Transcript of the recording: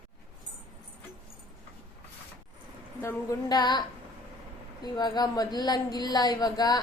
ನಮ್ ಗುಂಡ ಇವಾಗ ಮೊದ್ಲಂಗಿಲ್ಲ ಇವಾಗ.